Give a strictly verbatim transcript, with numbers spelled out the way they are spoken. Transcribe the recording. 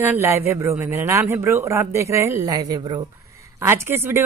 Live है bro में। मेरा नाम है ब्रो और आप देख रहे हैं लाइव है ब्रो। आज के इस वीडियो।